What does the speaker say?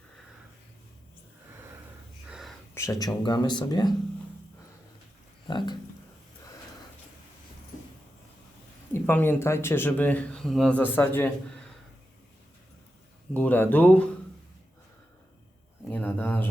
Przeciągamy sobie. Tak. I pamiętajcie, żeby na zasadzie góra-dół nie nadarzy.